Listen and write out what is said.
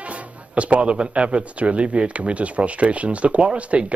As part of an effort to alleviate commuters' frustrations, the Kwara State